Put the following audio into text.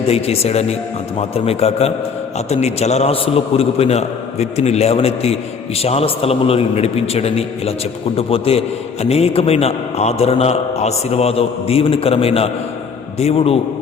దయచేశాడని, అంత మాత్రమే కాక అతన్ని జలరాశుల్లో కూరుకుపోయిన వ్యక్తిని లేవనెత్తి విశాల స్థలములో నడిపించాడని, ఇలా చెప్పుకుంటూ పోతే అనేకమైన ఆదరణ, ఆశీర్వాదం, దీవెనకరమైన దేవుడు.